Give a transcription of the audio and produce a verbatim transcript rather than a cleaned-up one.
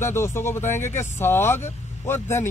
दोस्तों को बताएंगे कि साग और धनिया।